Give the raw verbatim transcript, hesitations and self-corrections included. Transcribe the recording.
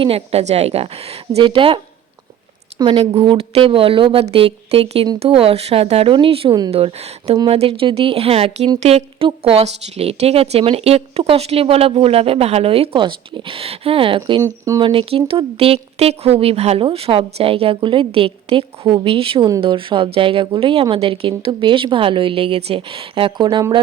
একটা জায়গা যেটা মানে ঘুরতে বলো বা দেখতে কিন্তু অসাধারণই সুন্দর। তোমাদের যদি, হ্যাঁ, কিন্তু একটু কস্টলি, ঠিক আছে, মানে একটু কস্টলি বলা ভুল হবে, ভালোই কস্টলি, হ্যাঁ, মানে কিন্তু দেখতে খুবই ভালো। সব জায়গাগুলোই দেখতে খুবই সুন্দর, সব জায়গাগুলোই আমাদের কিন্তু বেশ ভালোই লেগেছে। এখন আমরা।